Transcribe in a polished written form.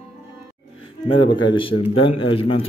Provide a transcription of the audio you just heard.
Merhaba kardeşlerim, ben Ercüment.